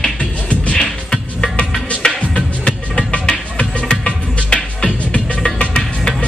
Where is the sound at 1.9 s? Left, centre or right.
Left.